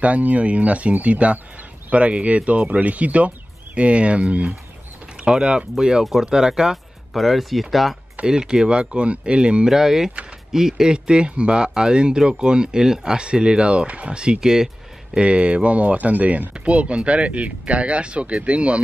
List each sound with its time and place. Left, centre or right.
0.0 s speech: right; by 6.8 s centre
7.2 s speech: centre
8.3 s speech: centre
9.7 s speech: centre
15.1 s speech: right
16.5 s speech: right